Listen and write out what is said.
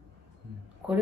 これ。